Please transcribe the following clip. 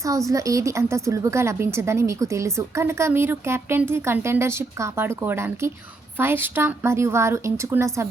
హౌస్లో ఏదీ అంత సులువుగా లభించదని మీకు తెలుసు కనుక మీరు కెప్టెన్సీ కంటెండర్షిప్ కాపాడుకోవడానికి ఫైర్స్టార్మ్ మరియు వారు ఎంచుకున్న.